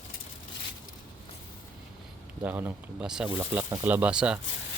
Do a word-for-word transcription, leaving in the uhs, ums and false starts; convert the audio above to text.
Dahon ng kalabasa, bulaklak ng kalabasa.